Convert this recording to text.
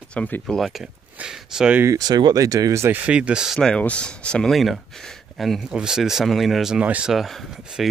Some people like it. So what they do is they feed the snails semolina, and obviously the semolina is a nicer food.